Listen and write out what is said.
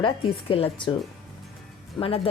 తీసుకెళ్ళచ్చు. మన.